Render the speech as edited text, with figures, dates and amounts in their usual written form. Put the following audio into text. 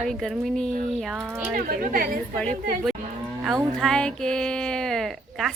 આવી ગરમીની યાર, કેવી ગરમી પડે ખૂબ જ. આવું થાય કે.